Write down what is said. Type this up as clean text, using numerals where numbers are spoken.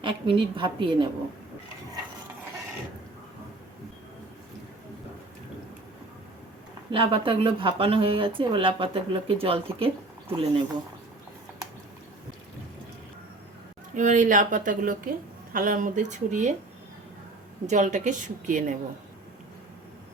1 minute ভাপিয়ে নেব। লাউ পাতাগুলো ভাপানো হয়ে গেছে। এবার লাউ পাতাগুলোকে জল থেকে তুলে নেব। এবার এই লাউ পাতাগুলোকে থালার মধ্যে ছড়িয়ে জলটাকে শুকিয়ে নেব।